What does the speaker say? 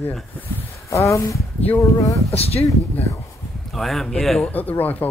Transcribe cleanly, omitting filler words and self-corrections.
Yeah. You're a student now. I am, yeah. At the Ryfold